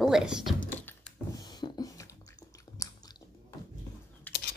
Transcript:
List.